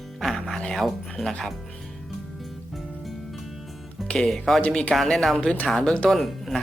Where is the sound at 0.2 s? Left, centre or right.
Centre.